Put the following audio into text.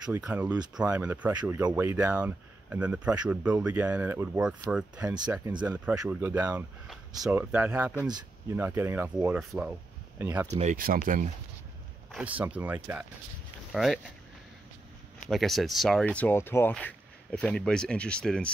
Kind of lose prime and the pressure would go way down, and then the pressure would build again and it would work for 10 seconds, then the pressure would go down. So if that happens, you're not getting enough water flow and you have to make something like that. All right. Like I said, sorry it's all talk. If anybody's interested in